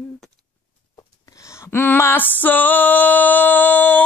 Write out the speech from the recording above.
My soul.